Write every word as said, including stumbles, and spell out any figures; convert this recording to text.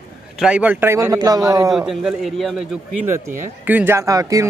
Tribal tribal मतलब जो जंगल area में जो क्वीन रहती हैं, क्वीन जान क्वीन।